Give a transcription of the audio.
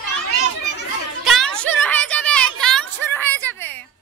Count শুরু হয়ে যাবে, কাউন্ট শুরু হয়ে যাবে।